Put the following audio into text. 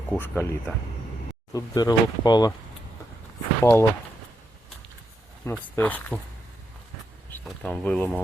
Кушка літа. Тут дерево впало на стежку. Що там виламало.